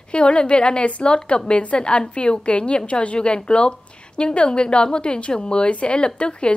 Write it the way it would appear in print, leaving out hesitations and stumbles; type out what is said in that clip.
Khi huấn luyện viên Arne Slot cập bến sân Anfield kế nhiệm cho Jurgen Klopp, những tưởng việc đón một thuyền trưởng mới sẽ lập tức khiến